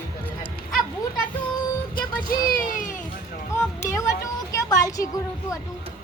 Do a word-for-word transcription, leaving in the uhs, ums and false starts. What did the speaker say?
આ ભૂત હતું કે પછી કોક દેવ હતું કે બાલસી ગુરુ હતું?